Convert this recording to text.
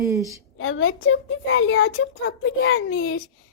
Evet, çok güzel ya. Çok tatlı gelmiş.